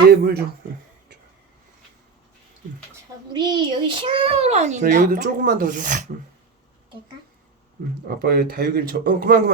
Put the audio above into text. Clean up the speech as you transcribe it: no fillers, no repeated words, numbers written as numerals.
얘 물 줘. 자, 우리 여기 식물원인데. 그래, 여기도 조금만 더 줘. 내가? 응. 아빠 여기 다육이를 저. 그만 그만.